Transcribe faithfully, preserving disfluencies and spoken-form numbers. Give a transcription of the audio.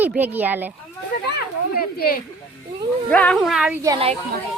ભેગી હાલે. જો આ હું આવી ગયા નાઈકમાં.